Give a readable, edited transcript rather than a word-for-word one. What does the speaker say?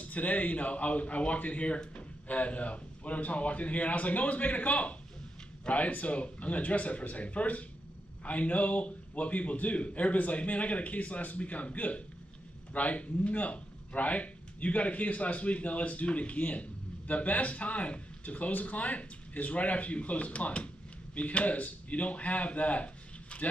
Today, you know, I walked in here at whatever time I walked in here, and I was like, no one's making a call, right? So I'm going to address that for a second. First, I know what people do. Everybody's like, man, I got a case last week, I'm good, right? No, right? You got a case last week, now let's do it again. The best time to close a client is right after you close the client, because you don't have that.